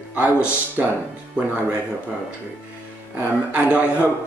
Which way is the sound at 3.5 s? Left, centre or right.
Centre.